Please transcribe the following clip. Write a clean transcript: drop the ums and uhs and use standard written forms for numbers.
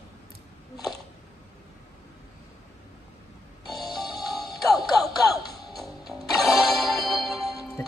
Go, go, go!